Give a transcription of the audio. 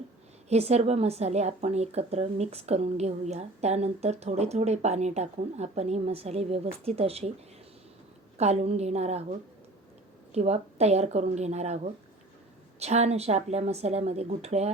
हे सर्व मसाले आपण एकत्र मिक्स करून घेऊया. त्यानंतर थोडे थोडे पाणी टाकून आपण हे मसाले व्यवस्थित असे कालवून घेणार आहोत किंवा तयार करून घेणार आहोत. छान अशा आपल्या मसाल्यामध्ये गुठळ्या.